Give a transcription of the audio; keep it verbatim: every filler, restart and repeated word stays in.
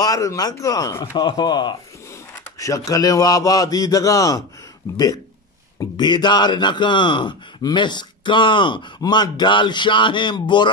نکن۔ شکلیں وابا دیدگاں بے بیدار نکن۔ مسکاں ما ڈال شاہیں برا۔